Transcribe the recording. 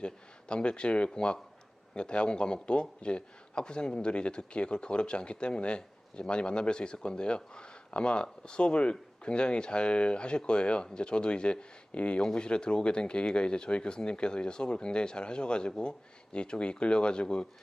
이제 단백질 공학, 그러니까 대학원 과목도 이제 학부생분들이 이제 듣기에 그렇게 어렵지 않기 때문에 이제 많이 만나뵐 수 있을 건데요. 아마 수업을 굉장히 잘 하실 거예요. 이제 저도 이제 이 연구실에 들어오게 된 계기가 이제 저희 교수님께서 이제 수업을 굉장히 잘 하셔가지고 이제 이쪽에 이끌려가지고.